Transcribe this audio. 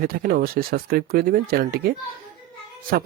হয়ে থাকেন অবশ্যই সাবস্ক্রাইব করে দিবেন, চ্যানেলটিকে।